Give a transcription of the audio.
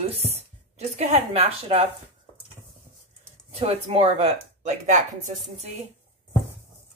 Just go ahead and mash it up till it's more of a, like that consistency.